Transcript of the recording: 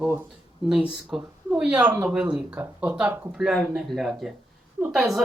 От, низько. Ну, явно велика. Отак купляю не глядя. Ну, та й за.